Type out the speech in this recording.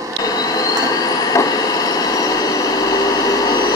(no speech)